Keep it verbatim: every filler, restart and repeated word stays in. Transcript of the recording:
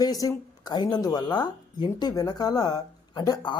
Facing అయినందువల్ల ఇంటి వెనకాల అంటే.